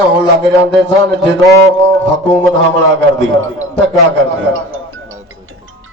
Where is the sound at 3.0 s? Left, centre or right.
Right.